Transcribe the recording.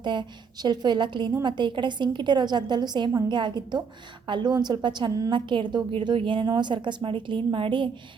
ಮತ್ತು ಶೆಲ್ಫು ಎಲ್ಲ ಕ್ಲೀನು. ಮತ್ತು ಈ ಕಡೆ ಸಿಂಕ್ ಇಟ್ಟಿರೋ ಜಾಗದಲ್ಲೂ ಸೇಮ್ ಹಾಗೆ ಆಗಿತ್ತು. ಅಲ್ಲೂ ಒಂದು ಸ್ವಲ್ಪ ಚೆನ್ನಾಗಿ ಕೆರೆದು ಗಿಡ್ದು ಏನೇನೋ ಸರ್ಕಸ್ ಮಾಡಿ ಕ್ಲೀನ್ ಮಾಡಿ.